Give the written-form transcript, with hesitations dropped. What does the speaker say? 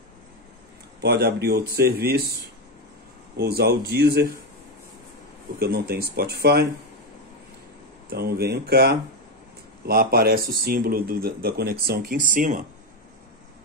Pode abrir outro serviço, vou usar o Deezer, porque eu não tenho Spotify. Então venho cá, lá aparece o símbolo da conexão aqui em cima.